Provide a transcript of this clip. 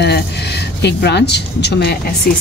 एक ब्रांच जो मैं ऐसे।